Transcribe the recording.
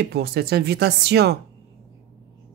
Pour cette invitation.